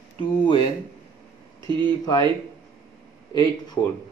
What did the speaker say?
2N3584।